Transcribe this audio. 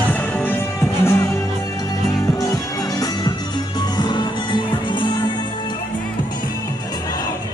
(no speech)